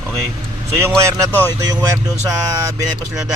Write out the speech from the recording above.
Okay. So yung wire na to, ito yung wire doon sa binypass nila.